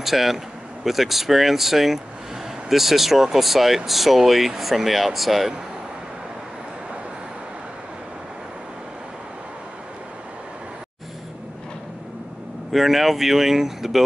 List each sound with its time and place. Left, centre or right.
0.0 s speech: centre
12.7 s speech: centre